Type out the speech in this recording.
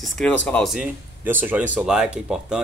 Se inscreva no nosso canalzinho, dê o seu joinha, seu like, é importante.